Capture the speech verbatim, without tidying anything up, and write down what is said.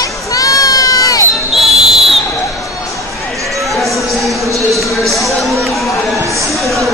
Wrestling team coaches, we are still looking for that.